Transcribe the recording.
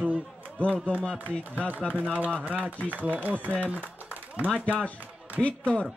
Gól domácich zaznamenáva hráč číslo 8 Maťaš Viktor.